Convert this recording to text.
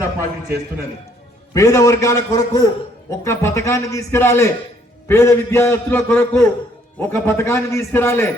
Party చేస్తున్నది. పేద వర్గాల కొరకు ఒక్క పథకాన్ని తీసుకురాలే, పేద విద్యార్థుల కొరకు ఒక పథకాన్ని తీసుకురాలే.